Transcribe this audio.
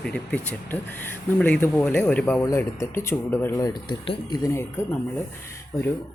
പിടിപ്പിച്ചിട്ട് നമ്മൾ ഇതുപോലെ ഒരു ബൗളെടുത്തിട്ട് ചൂടുവെള്ളം എടുത്തിട്ട് ഇതിലേക്ക് നമ്മൾ ഒരു